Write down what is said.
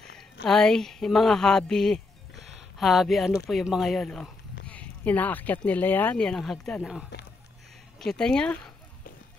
Ay, yung mga hobby. Hobby, ano po yung mga yun, oh. Inaakyat nila yan. Yan ang hagdan, oh. Kita niya?